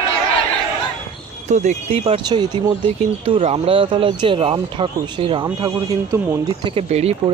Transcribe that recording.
তো দেখতেই পারছো ইতিমধ্যে কিন্তু রামরাজাতলার যে রাম ঠাকুর, সেই রাম ঠাকুর কিন্তু মন্দির থেকে বেরিয়ে পড়ে।